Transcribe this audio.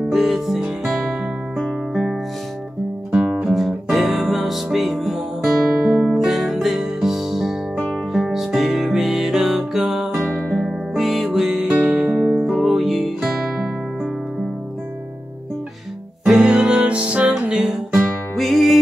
Within. There must be more than this. Spirit of God, we wait for you. Fill us anew. We